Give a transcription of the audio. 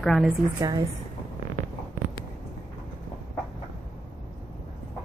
Background as these guys.